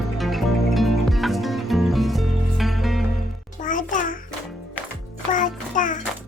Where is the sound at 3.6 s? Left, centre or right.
Left.